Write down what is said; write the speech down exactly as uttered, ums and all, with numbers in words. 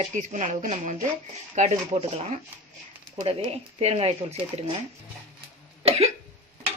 Teaspoon அளவுக்கு நம்ம வந்து கடுகு போட்டுக்கலாம். கூடவே பெருங்காயத்தூள் சேர்த்துடுங்க.